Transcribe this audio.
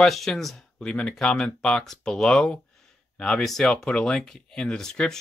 Questions, leave them in the comment box below. And obviously I'll put a link in the description.